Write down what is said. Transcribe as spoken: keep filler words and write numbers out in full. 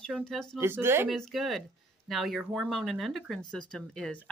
Is Gastrointestinal system good? is good. Now your hormone and endocrine system is.